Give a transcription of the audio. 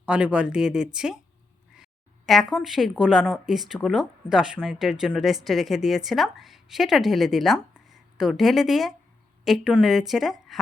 Olive oil দিয়ে দিচ্ছি। এখন সেই গোলানো ইস্টগুলো 10 মিনিটের জন্য রেস্টে রেখে দিয়েছিলাম, সেটা ঢেলে দিলাম। তো ঢেলে দিয়ে একটু নেড়ে চেড়ে।